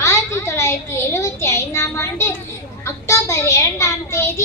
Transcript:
1975ஆம் ஆண்டு அக்டோபர் 2ஆம் தேதி.